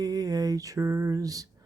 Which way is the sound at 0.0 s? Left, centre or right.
Right.